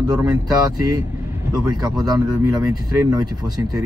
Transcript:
Addormentati dopo il Capodanno 2023, noi tifosi interisti.